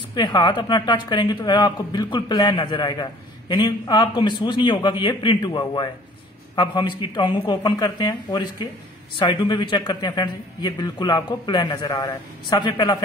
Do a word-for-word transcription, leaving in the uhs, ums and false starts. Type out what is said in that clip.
इस पे हाथ अपना टच करेंगे तो आपको बिल्कुल प्लेन नजर आएगा, यानी आपको महसूस नहीं होगा कि ये प्रिंट हुआ हुआ है। अब हम इसकी टांगों को ओपन करते हैं और इसके साइडों में भी चेक करते हैं। फ्रेंड्स, ये बिल्कुल आपको प्लेन नजर आ रहा है। सबसे पहला।